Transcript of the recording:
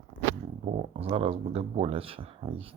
Бо зараз буде боляче. Їх.